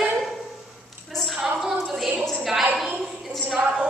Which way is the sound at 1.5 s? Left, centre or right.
Centre.